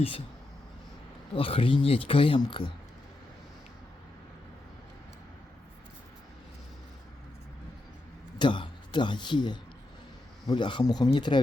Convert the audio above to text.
Охренеть, КМ-ка. Да, є. Бляха-муха, мені треба.